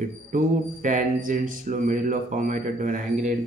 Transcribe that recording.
Two టాంజెంట్స్లో మిడిల్లో form అయ్యేటటువంటి angle ఏంటి?